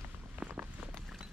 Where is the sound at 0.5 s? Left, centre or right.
Right.